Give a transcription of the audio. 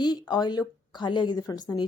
ಈ ಆಯಿಲು ಖಾಲಿಯಾಗಿದೆ ಫ್ರೆಂಡ್ಸ್. ನಾನು.